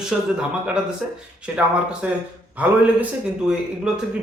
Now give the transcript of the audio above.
বিশ্বাস যে ধামাকাটা দিছে সেটা আমার কাছে ভালোই লেগেছে, কিন্তু এগুলো থেকে।